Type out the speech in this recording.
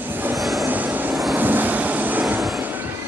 (no speech)